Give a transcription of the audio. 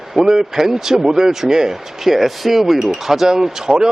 오늘 벤츠 모델 중에 특히 SUV로 가장 저렴